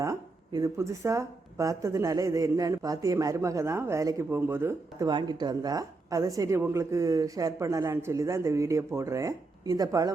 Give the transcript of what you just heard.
இது புதுசாக பார்த்ததுனால இது என்னன்னு பார்த்து என் மருமக தான் வேலைக்கு போகும்போது பார்த்து வாங்கிட்டு வந்தா. அதை சரி உங்களுக்கு ஷேர் பண்ணலான்னு சொல்லி தான் இந்த வீடியோ போடுறேன். இந்த பழம்.